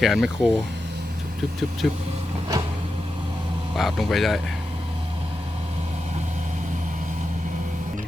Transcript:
ขนแมคโคร ชึบชึบชึบชึบ ปาดลงไปได้